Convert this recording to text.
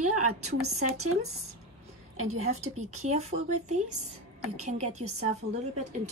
Here are two settings, and you have to be careful with these. You can get yourself a little bit into